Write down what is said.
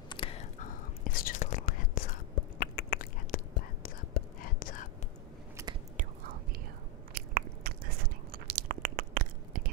Um, it's just a little heads up, heads up, heads up, heads up to all of you listening. Again.